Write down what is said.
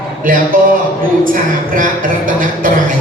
แล้วก็บูชาพระรัตนตรัย